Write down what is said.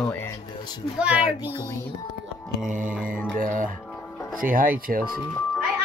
And also Barbie Colleen. And say hi, Chelsea.